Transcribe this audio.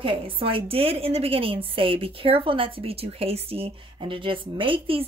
Okay, so I did in the beginning say be careful not to be too hasty and to just make these